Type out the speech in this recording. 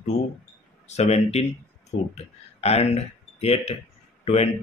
to 17 foot and at 20.